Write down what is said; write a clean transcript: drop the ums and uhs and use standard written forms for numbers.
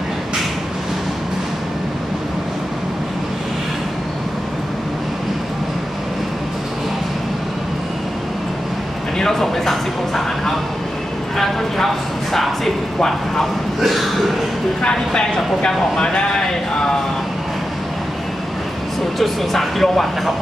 อันนี้เราส่งไป 30 องศานะครับ ตัวนี้ครับ 30 วัตต์ครับ คือค่าที่แปลงจากโปรแกรมออกมาได้ 0.03 กิโลวัตต์นะครับ